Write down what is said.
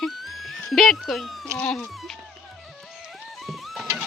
Bag কই? ও।